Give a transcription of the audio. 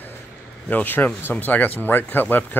You know, trim some. I got some right cut, left cut.